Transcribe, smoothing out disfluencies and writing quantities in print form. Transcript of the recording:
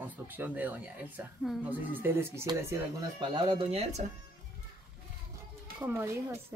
Construcción de doña Elsa. No sé si usted les quisiera decir algunas palabras, doña Elsa. Como dijo,